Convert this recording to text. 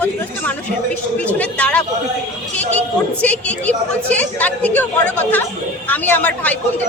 বিপদগ্রস্ত মানুষের পিছনে দাঁড়াবো। কে কি করছে, কে কি বলছে, তার থেকেও বড় কথা আমি আমার ভাই বোনদের।